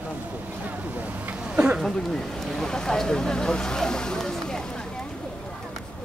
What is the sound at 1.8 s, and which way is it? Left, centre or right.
Speech, centre.